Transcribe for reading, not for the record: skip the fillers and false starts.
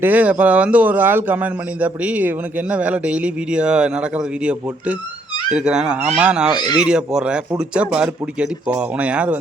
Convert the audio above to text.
அப்புறம் வந்து ஒரு ஆள் கமெண்ட் பண்ணியிருந்தா, அப்படி இவனுக்கு என்ன வேலை, டெய்லி வீடியோ நடக்கிறத வீடியோ போட்டு இருக்கிறாங்க. ஆமாம், நான் வீடியோ போடுறேன், பிடிச்சா பாரு, பிடிக்காட்டி போ, உன்னை யார்.